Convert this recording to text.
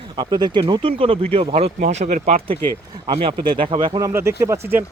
আপনাদেরকে নতুন কোনো ভিডিও ভারত মহাসাগরের পার থেকে আমি আপনাদের দেখাবো। এখন আমরা দেখতে পাচ্ছি যে।